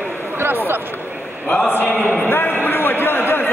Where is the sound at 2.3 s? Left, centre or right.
Left.